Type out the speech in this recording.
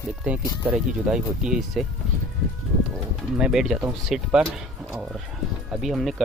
देखते हैं किस तरह की जुदाई होती है इससे। तो मैं बैठ जाता हूँ सीट पर और अभी हमने कर।